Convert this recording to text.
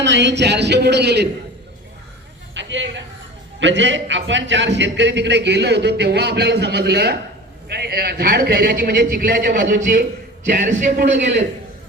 नाही, 400 पुढे गेलेत. अशी आहे का? म्हणजे आपण चार शेतकरी तिकडे गेलो होतो तेव्हा आपल्याला समजलं काय, झाड खैऱ्याची म्हणजे चिखल्याच्या बाजूची 400 पुढे गेलेत.